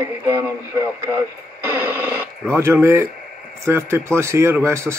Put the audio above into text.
Down on the south coast. Roger, mate. 30 plus here, west of